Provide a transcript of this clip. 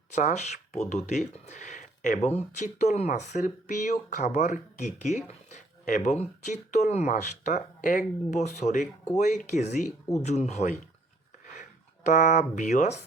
চাষ পদ্ধতি এবং চিতল মাছের প্রিয় খাবার কী কী এবং চিতল মাছটা এক বছরে কয় কেজি ওজন হয়। তা ভিউয়ার্স,